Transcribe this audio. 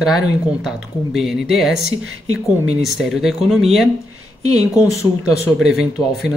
Entraram em contato com o BNDES e com o Ministério da Economia e, em consulta sobre eventual